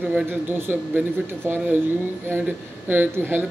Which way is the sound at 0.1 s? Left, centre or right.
Right.